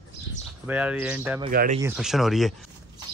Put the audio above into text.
अबे यार ये इन टाइम में गाड़ी की इंस्पेक्शन हो रही है।